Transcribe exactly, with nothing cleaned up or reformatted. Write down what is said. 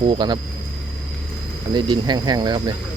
ปูกันครับ อันนี้ดินแห้งๆเลยครับเนี่ย